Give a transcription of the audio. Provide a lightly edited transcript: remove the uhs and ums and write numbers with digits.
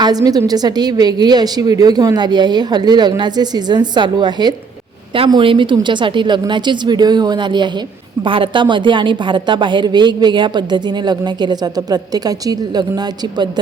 आज मी तुमच्यासाठी वेगळी अशी व्हिडिओ घेऊन आली आहे. हल्ली लग्नाचे सीझन्स चालू आहेत, त्यामुळे मी तुमच्यासाठी लग्नाचीच व्हिडिओ घेऊन आली आहे. भारतामध्ये आणि भारताबाहेर वेगवेगळ्या पद्धतीने लग्न केलं जातं. प्रत्येकाची लग्नाची पद्धत.